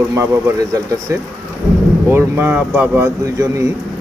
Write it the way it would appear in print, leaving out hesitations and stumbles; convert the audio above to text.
ওর মা বাবার রেজাল্ট আছে। ওর মা বাবা দুইজনই।